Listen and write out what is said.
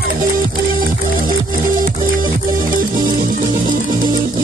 (no speech)